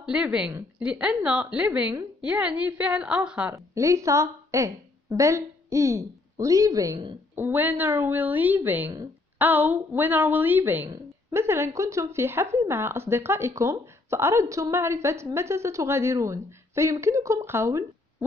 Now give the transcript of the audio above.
Living، لأن living يعني فعل آخر، ليس e بل e. Leaving. When are we leaving؟ أو when are we leaving؟ مثلا كنتم في حفل مع أصدقائكم فأردتم معرفة متى ستغادرون، فيمكنكم قول.